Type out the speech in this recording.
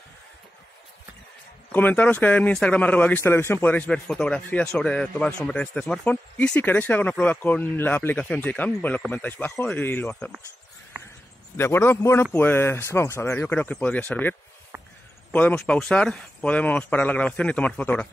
Comentaros que en mi Instagram @geekstelevisión podréis ver fotografías tomadas sobre este smartphone. Y si queréis que haga una prueba con la aplicación Gcam, bueno, lo comentáis bajo y lo hacemos. ¿De acuerdo? Bueno, pues vamos a ver, yo creo que podría servir. Podemos pausar, podemos parar la grabación y tomar fotografías.